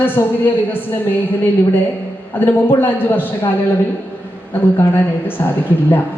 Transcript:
സൗകര്യ വികസന മേഖലയിൽ ഇവിടെ അതിനു മുമ്പുള്ള 5 വർഷ കാലയളവിൽ നമുക്ക് കാണാനായിട്ട് സാധിക്കില്ല.